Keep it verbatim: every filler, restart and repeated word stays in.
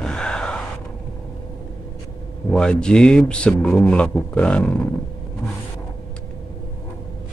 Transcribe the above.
Wajib sebelum melakukan.